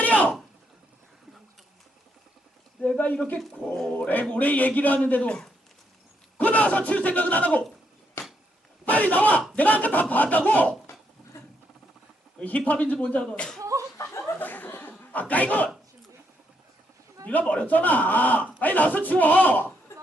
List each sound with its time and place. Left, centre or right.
0.0 s a sound: left
2.8 s a sound: left
3.9 s speech: left
6.3 s speech: left
8.8 s speech: left
12.4 s speech: left
13.7 s a sound: right
14.3 s chuckle: left
17.2 s speech: left